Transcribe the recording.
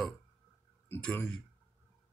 I'm telling you.